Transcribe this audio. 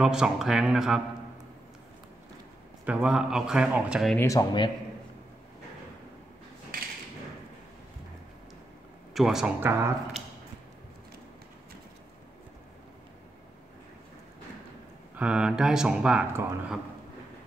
ลบ2แคร้งนะครับ แปลว่าเอาแคร้งออกจากไอ้นี้2 เม็ด จั่ว2การ์ด ได้2 บาทก่อนนะครับ